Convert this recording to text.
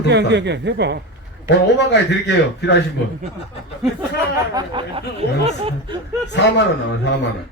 그냥 해봐. 오늘 5만까지 드릴게요. 필요하신 분. 4만원 나와, 4만원.